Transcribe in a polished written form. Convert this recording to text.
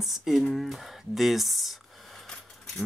In this.